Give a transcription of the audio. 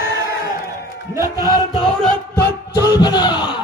নেতার দৌরাত্ম্য চলবে না।